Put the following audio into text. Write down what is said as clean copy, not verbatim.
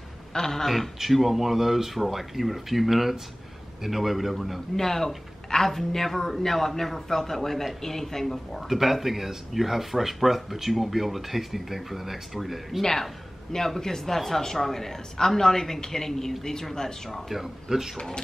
And chew on one of those for like even a few minutes, and nobody would ever know. No, I've never felt that way about anything before. The bad thing is you have fresh breath, but you won't be able to taste anything for the next 3 days. No, no, because that's how strong it is. I'm not even kidding you. These are that strong. Yeah, that's strong.